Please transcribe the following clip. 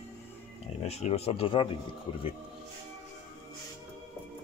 A Nešli dostat do řady, ty kurvy.